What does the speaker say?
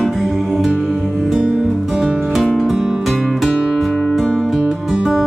Me.